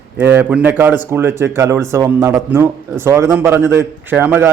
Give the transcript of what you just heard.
പുന്നക്കാട് സ്കൂളിൽ വെച്ച് കലോത്സവം നടന്നു. സ്വാഗതം പറഞ്ഞത് ക്ഷേമകാര്യ.